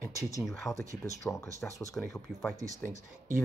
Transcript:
And teaching you how to keep it strong, because that's what's going to help you fight these things, even.